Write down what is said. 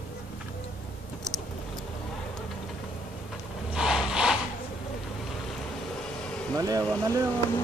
Налево, налево.